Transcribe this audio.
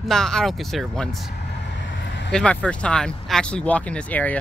Nah, I don't consider it once. This is my first time actually walking this area.